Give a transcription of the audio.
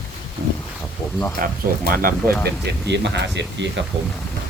ครับผมเนาะ ครับโชคมาลำด้วยเป็นเศรษฐีมหาเศรษฐีครับผม